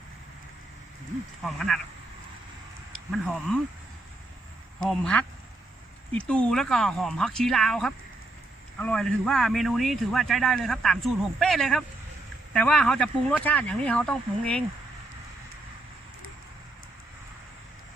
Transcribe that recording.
หอมขนาด มันหอม หอมฮัก อีตูแล้วก็หอมฮักชีลาวครับ อร่อยเลยถือว่าเมนูนี้ถือว่าใช้ได้เลยครับ ตามสูตรผมเป๊ะเลยครับ แต่ว่าเขาจะปรุงรสชาติอย่างนี้เขาต้องปรุงเอง